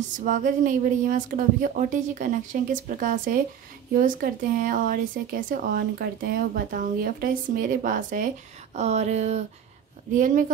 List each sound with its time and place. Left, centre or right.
0.2 s speech: right
8.7 s a sound: right
10.1 s speech: right